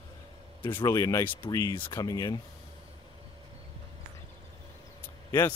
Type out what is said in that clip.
There's really a nice breeze coming in. Yes,